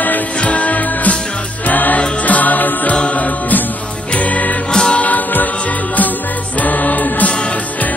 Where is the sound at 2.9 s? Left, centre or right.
Left.